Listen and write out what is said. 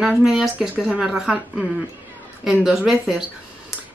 Unas medias que es que se me rajan en dos veces.